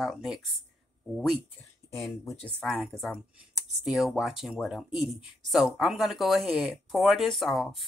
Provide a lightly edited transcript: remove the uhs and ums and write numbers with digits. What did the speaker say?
Next week, and which is fine because I'm still watching what I'm eating. So I'm going to go ahead, pour this off.